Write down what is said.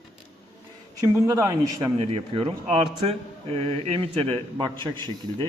Şimdi bunda da aynı işlemleri yapıyorum. Artı emittere bakacak şekilde.